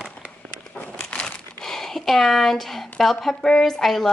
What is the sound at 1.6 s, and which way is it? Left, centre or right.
A woman's voice, centre.